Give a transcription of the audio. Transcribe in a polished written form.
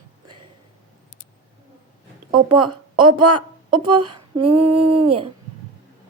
Опа, опа, опа. Ні-ні-ні-ні-ні.